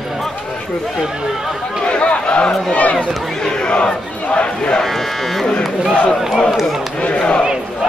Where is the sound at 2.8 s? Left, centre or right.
Left.